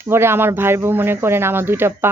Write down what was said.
পরে আমার ভাইয়ের বউ মনে করেন আমার দুইটা পা।